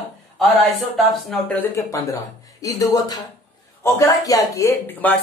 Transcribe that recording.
और isotopes nitrogen के 15, ये दो था। ओकरा क्या किए?